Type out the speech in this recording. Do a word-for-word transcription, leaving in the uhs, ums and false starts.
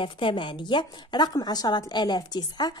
ثمانية، رقم عشرات الآلاف تسعة،